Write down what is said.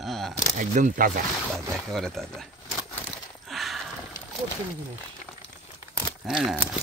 একদম তাজা, তাজা, একেবারে তাজা। হ্যাঁ।